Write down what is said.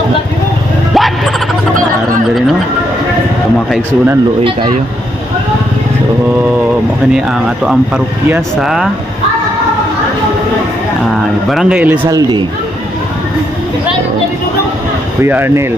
What? Aron diri, no? Ang mga kaigsunan, luoy kayo. So mo kini ang ato ang parokya sa Barangay Elizalde. So, Kuya Arnel.